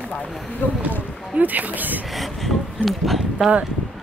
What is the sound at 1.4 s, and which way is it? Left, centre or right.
Speech, right.